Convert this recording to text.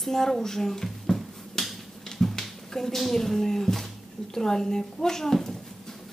Снаружи комбинированная натуральная кожа.